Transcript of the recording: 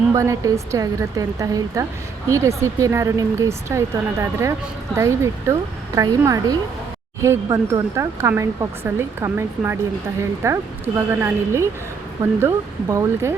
ತುಂಬಾ ಟೇಸ್ಟಿಯಾಗಿರುತ್ತೆ ಅಂತ ಹೇಳ್ತಾ, ಈ ರೆಸಿಪಿ ಏನಾದ್ರು ನಿಮಗೆ ಇಷ್ಟ ಆಯಿತು ಅನ್ನೋದಾದರೆ ದಯವಿಟ್ಟು ಟ್ರೈ ಮಾಡಿ, ಹೇಗೆ ಬಂತು ಅಂತ ಕಮೆಂಟ್ ಬಾಕ್ಸಲ್ಲಿ ಕಮೆಂಟ್ ಮಾಡಿ ಅಂತ ಹೇಳ್ತಾ, ಇವಾಗ ನಾನಿಲ್ಲಿ ಒಂದು ಬೌಲ್ಗೆ.